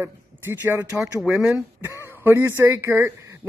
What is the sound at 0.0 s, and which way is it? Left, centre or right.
Speech, right.